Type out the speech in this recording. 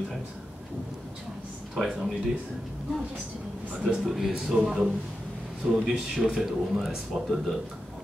Times? Twice. Twice, how many days? No, just today. Just 2 days. So this shows that the owner has spotted the